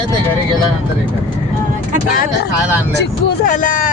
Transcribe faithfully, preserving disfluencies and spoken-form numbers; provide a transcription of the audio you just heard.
ते घरी गेल्यानंतर हे कर. काय खायला आणलंय? चिकू झाला.